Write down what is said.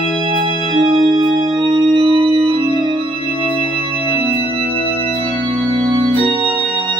(no speech)